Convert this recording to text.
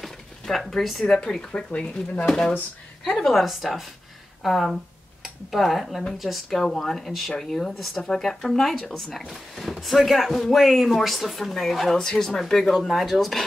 Got breezed through that pretty quickly, even though that was kind of a lot of stuff. But let me just go on and show you the stuff I got from Nigel's next. So I got way more stuff from Nigel's. Here's my big old Nigel's.